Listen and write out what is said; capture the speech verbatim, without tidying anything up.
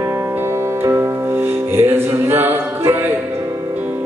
Isn't love great?